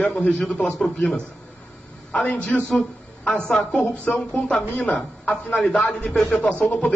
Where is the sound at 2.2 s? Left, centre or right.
Left.